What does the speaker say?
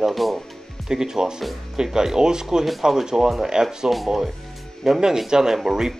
라서 되게 좋았어요. 그러니까 old school 힙합을 좋아하는 앱솔 뭐 몇 명 있잖아요. 뭐.